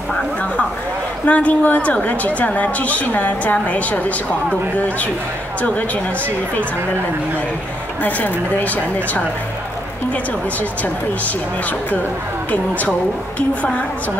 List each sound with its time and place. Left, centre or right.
1.2 s a woman's voice: left
8.0 s a woman's voice: left
12.4 s a woman's voice: left